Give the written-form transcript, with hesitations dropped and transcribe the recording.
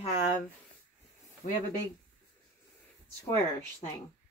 We have a big squarish thing.